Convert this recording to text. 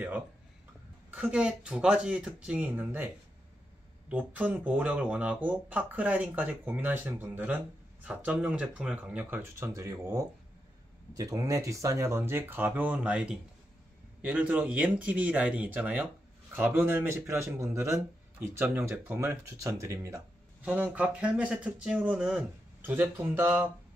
크게 두 가지 특징이 있는데, 높은 보호력을 원하고 park riding까지 고민하시는 분들은 4.0 제품을 강력하게 추천드리고, 이제 동네 뒷산이라든지 가벼운 riding, 예를 들어 EMTB riding 있잖아요. 가벼운 헬멧이 필요하신 분들은 2.0 제품을 추천드립니다. 우선은 각 헬멧의 특징으로는 두 제품 다